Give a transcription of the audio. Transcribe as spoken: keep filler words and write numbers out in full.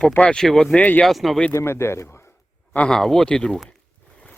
Побачив одне ясно видиме дерево. Ага, от і друге.